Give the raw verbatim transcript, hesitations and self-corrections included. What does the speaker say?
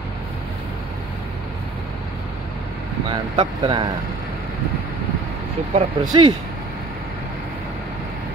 Mantap tenang. Super bersih.